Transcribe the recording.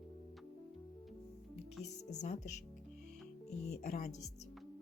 Якийсь затишок і радість.